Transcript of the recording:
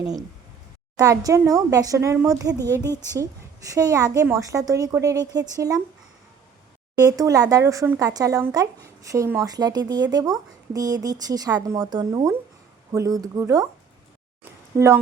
নেই। তার জন্য বেসনের মধ্যে দিয়ে দিচ্ছি সেই আগে মশলা তৈরি করে রেখেছিলাম তেঁতুল, আদা, রসুন, কাঁচা লঙ্কার সেই মশলাটি দিয়ে দেব। দিয়ে দিচ্ছি স্বাদ মতো নুন, হলুদ গুঁড়ো, লঙ্কা।